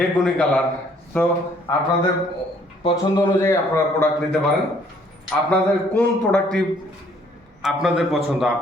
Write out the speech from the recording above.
বেগুনি কালার। তো আপনাদের পছন্দ অনুযায়ী আপনারা প্রোডাক্ট নিতে পারেন। আপনাদের কোন প্রোডাক্টটি আপনাদের পছন্দ?